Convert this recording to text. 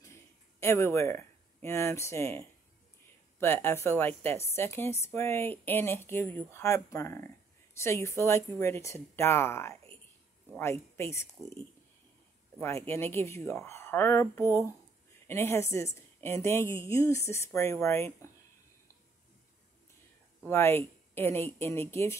Everywhere. You know what I'm saying? But I feel like that second spray, and it gives you heartburn. So you feel like you're ready to die. Like, basically. Like, and it gives you a horrible, and it has this, and then you use the spray, right? Like, and it gives